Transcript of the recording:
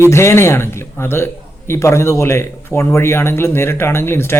വിധേനയാണെങ്കിലും, അത് ഈ പറഞ്ഞതുപോലെ ഫോൺ വഴിയാണെങ്കിലും നേരിട്ടാണെങ്കിലും.